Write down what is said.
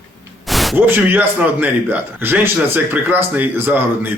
В общем, ясно одне, ребята. Женщина — це як прекрасний загородний.